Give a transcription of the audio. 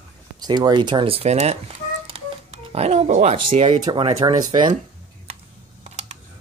See where you turned his fin at? I know, but watch. See how you turn when I turn his fin?